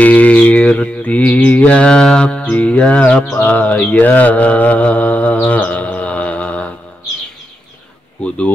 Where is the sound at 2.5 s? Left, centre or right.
Left.